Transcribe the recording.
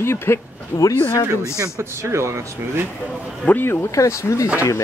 Do you pick? What do you have in You can put cereal in a smoothie. What kind of smoothies do you make?